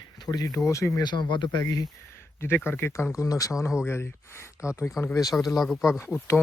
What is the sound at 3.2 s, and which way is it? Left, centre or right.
Speech, left.